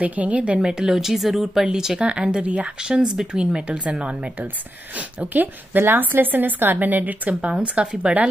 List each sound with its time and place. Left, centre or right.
0.0 s speech: right
0.6 s speech: centre
2.0 s speech: right
2.8 s a woman's voice: centre